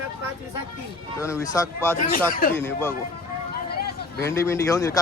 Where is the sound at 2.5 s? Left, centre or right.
Centre.